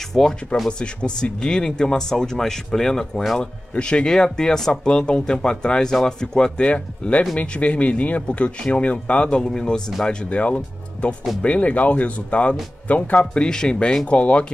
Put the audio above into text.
Forte para vocês conseguirem ter uma saúde mais plena com ela. Eu cheguei a ter essa planta há um tempo atrás, ela ficou até levemente vermelhinha porque eu tinha aumentado a luminosidade dela. Então ficou bem legal o resultado. Então caprichem bem, coloquem.